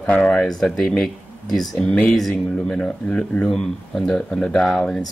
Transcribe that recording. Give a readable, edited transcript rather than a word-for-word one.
Panerai is that they make this amazing lume on the dial, and it's